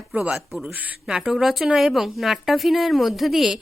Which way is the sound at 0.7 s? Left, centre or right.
Right.